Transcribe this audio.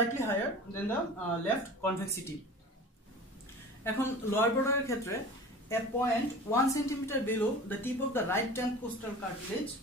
Slightly higher than the left convexity. এখন lower বর্ডারের ক্ষেত্রে a point 1 centimeter below the tip of the right 10th costal cartilage.